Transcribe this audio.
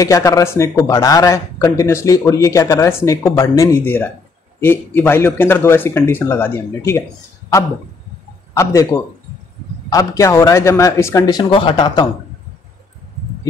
क्या कर रहा है, स्नेक को बढ़ा रहा है कंटिन्यूसली, और ये क्या कर रहा है, स्नेक को बढ़ने नहीं दे रहा है। ये वाइल लूप के अंदर दो ऐसी कंडीशन लगा दी हमने, ठीक है। अब देखो अब क्या हो रहा है, जब मैं इस कंडीशन को हटाता हूँ,